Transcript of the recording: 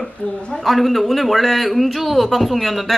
아니 근데 오늘 원래 음주 방송이었는데.